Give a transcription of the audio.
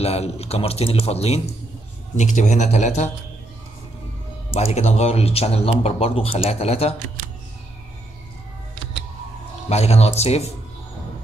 الكاميرتين اللي فاضلين. نكتب هنا 3، بعد كده نغير ال channel number برضو نخليها 3، بعد كده نضغط save.